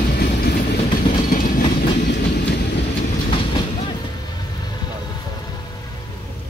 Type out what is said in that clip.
Not a good start.